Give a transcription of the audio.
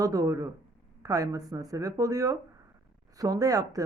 Doğru kaymasına sebep oluyor. Sonda yaptığım